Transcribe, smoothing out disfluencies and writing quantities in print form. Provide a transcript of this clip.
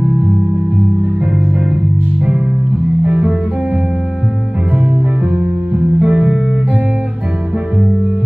(no speech)